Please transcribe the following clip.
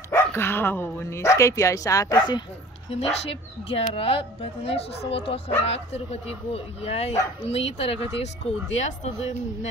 Kaunis. Kaip jai sekasi? Jinai šiaip gera, bet jinai su savo tuo charakteriu, kad jeigu jinai įtaria, kad jai skaudės, tada ne.